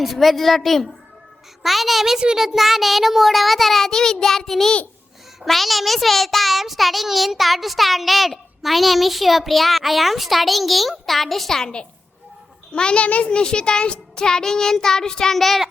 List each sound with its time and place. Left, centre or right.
0.0 s a child's voice: centre
12.7 s a child's voice: left; by 15.6 s centre